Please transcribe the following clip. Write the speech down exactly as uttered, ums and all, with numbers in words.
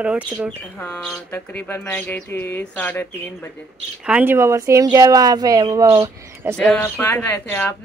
Road से road. हाँ, तकरीबन मैं गई थी साढ़े तीन बजे। हाँ जी, वो वसीम जो है वहाँ पे वो पढ़ रहे थे आप।